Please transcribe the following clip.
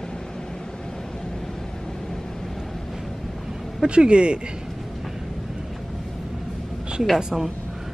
What you get? She got some.